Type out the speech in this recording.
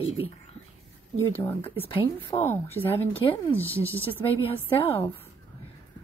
Baby. You're doing good. It's painful. She's having kittens. She's just a baby herself.